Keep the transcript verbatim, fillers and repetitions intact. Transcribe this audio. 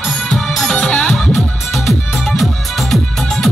अच्छा।